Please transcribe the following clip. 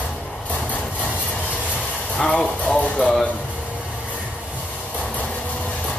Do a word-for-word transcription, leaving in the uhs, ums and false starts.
Ow, oh god.